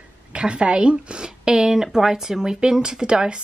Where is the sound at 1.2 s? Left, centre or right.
Right.